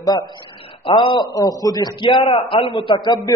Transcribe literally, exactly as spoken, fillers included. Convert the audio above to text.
او خود اختیار المتکبر.